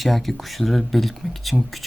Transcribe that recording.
Erkek kuşları belirtmek için küçük.